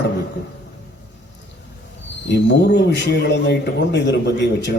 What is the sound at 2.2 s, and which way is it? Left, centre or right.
A man's voice, left.